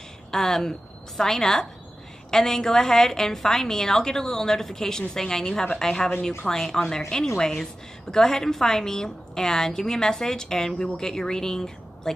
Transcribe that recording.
Sign up, and then go ahead and find me, and I'll get a little notification saying I have a new client on there anyways. But go ahead and find me and give me a message, and we will get your reading.